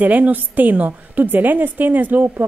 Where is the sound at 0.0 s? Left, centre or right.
Right.